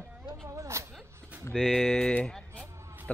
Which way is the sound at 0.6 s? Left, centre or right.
Right.